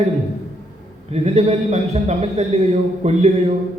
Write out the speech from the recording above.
ഇതിന്റെ പേരിൽ മനുഷ്യൻ തമ്മിൽ തല്ലുകയോ കൊല്ലുകയോ.